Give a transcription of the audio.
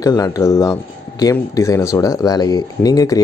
நாட்டுறது தான் கேம் டிசைனர்ஸோட வேலையே. நீங்கள்.